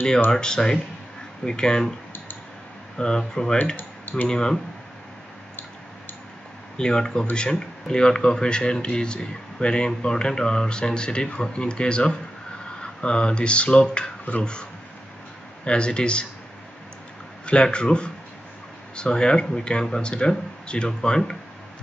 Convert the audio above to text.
Leeward side we can provide minimum leeward coefficient. Leeward coefficient is very important or sensitive in case of the sloped roof, as it is flat roof. So here we can consider 0.